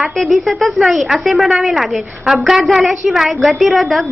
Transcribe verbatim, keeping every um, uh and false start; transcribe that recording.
ते दिसतच नाही असे म्हणावे लागेल. अपघात झाल्याशिवाय गतिरोधक.